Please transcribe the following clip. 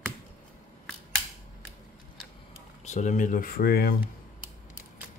So the middle frame.